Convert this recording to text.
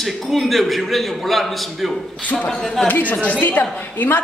Sekunde v življenju bolan nisem bil. Super, odlično, čestitam. Imate.